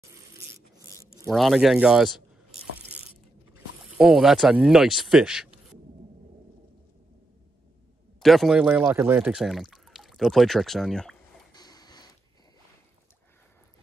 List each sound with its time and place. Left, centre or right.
1.3 s speech: centre
3.5 s speech: centre
8.2 s speech: centre
11.5 s printer: centre